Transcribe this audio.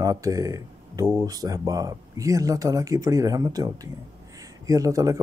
नाते, दोस्त, अहबाब, ये अल्लाह ताला की बड़ी रहमतें होती हैं। ये अल्लाह ताला का।